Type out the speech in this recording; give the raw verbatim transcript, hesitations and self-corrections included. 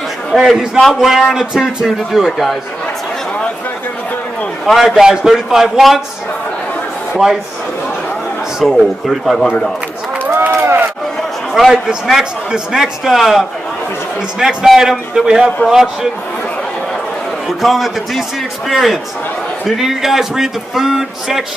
Hey, he's not wearing a tutu to do it, guys. Uh, it's back down to thirty-one. All right, guys, thirty-five once, twice, sold, thirty-five hundred dollars. All right, this next, this next, uh, this next item that we have for auction, we're calling it the D C Experience. Did you guys read the food section?